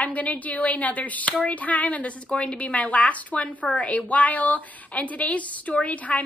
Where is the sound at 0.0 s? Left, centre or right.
Left.